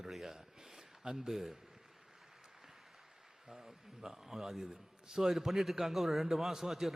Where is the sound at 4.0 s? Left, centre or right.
Centre.